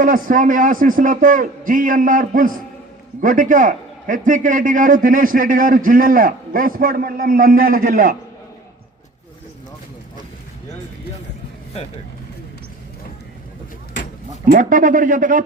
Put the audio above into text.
స్వామి ఆశీస్సులతో GNR bulls Gotika హెత్తిక్ Reddy గారు, దినేష్ రెడ్డి గారు, జిల్లెల్ల, గోస్పాడు మండలం, నంద్యాల జిల్లా. మొట్టమొదటి జతగా